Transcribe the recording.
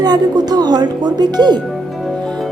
আগে কোথাও হল্ট করবে কি?